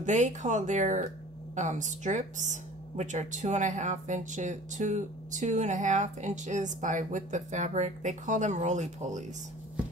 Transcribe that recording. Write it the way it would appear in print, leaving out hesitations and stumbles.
They call their strips, which are 2.5 inches, 2.5 inches by width of fabric, they call them roly-polies.